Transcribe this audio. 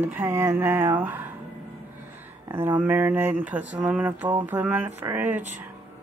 The pan now, and then I'll marinate and put some aluminum foil and put them in the fridge.